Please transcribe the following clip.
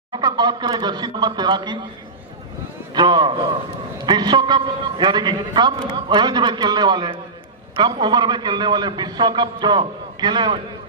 तक बात करें जर्सी नंबर 13 की, जो विश्व कप यानी कि कम एज में खेलने वाले, कम उम्र में खेलने वाले विश्व कप जो खेले।